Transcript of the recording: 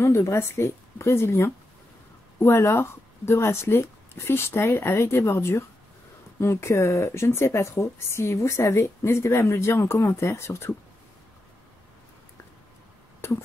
Nom de bracelet brésilien ou alors de bracelet fishtail avec des bordures. Donc je ne sais pas trop. Si vous savez, n'hésitez pas à me le dire en commentaire surtout. Donc